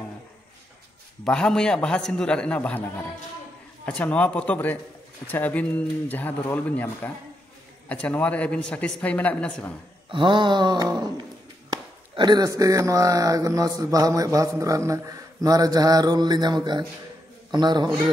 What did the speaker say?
ᱵᱟᱦᱟ ᱢᱟᱹᱭᱟᱜ ᱵᱟᱦᱟ ᱥᱤᱸᱫᱩᱨ ᱟᱨ ᱮᱱᱟ ᱵᱟᱦᱟ ᱱᱟᱜᱟᱨ ᱨᱮ᱾ ᱟᱪᱪᱷᱟ, ᱱᱚᱣᱟ ᱯᱚᱛᱚᱵ ᱨᱮ, ᱟᱪᱪᱷᱟ, ᱟᱹᱵᱤᱱ ᱡᱟᱦᱟᱸ ᱫᱚ ᱨᱳᱞ ᱵᱤᱱ ᱧᱟᱢ ᱟᱠᱟᱫᱼᱟ, ᱟᱪᱪᱷᱟ, ᱱᱚᱣᱟ ᱨᱮ ᱟᱹᱵᱤᱱ ᱥᱟᱴᱤᱥᱯᱷᱟᱭ ᱢᱮᱱᱟᱜ ᱵᱤᱱᱟ ᱥᱮ ᱵᱟᱝᱟ? ᱦᱚᱸ, ᱟᱹᱰᱤ ᱨᱟᱹᱥᱠᱟᱹ ᱜᱮ ᱱᱚᱣᱟ ᱵᱟᱦᱟ ᱢᱟᱹᱭᱟᱜ ᱵᱟᱦᱟ ᱥᱤᱸᱫᱩᱨ ᱟᱨ ᱱᱚᱣᱟ ᱨᱮ ᱡᱟᱦᱟᱸ ᱨᱳᱞ ᱞᱤᱧ ᱧᱟᱢ ᱟᱠᱟᱫᱼᱟ, ᱚᱱᱟ ᱨᱮᱦᱚᱸ ᱟᱹᱰᱤ